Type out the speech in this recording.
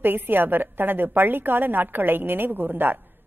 பேசிய அவர் தனது பள்ளிக்கால நாட்களை நினைவு கூர்ந்தார்.